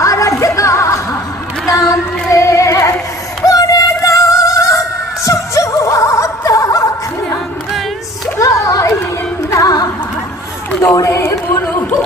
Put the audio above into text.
아라리가 났네. 오늘도 충주왔다 그냥 갈 수가 있나. 노래 부르고.